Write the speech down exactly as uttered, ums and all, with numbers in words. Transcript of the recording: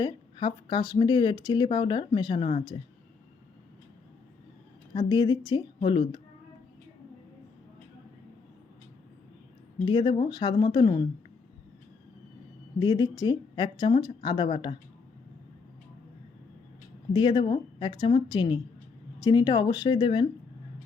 Half Kashmiri red chilli powder মেশানো আছে। আর দিয়ে দিচ্ছি হলুদ। দিয়ে দেবো স্বাদ মতো নুন। দিয়ে দিচ্ছি এক চামচ আদা বাটা। দিয়ে দেবো এক চামচ চিনি। চিনিটা অবশ্যই দেবেন।